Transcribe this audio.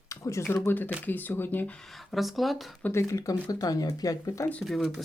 Хочу зробити такий сьогодні розклад по декільком питанням. П'ять питань собі виписала.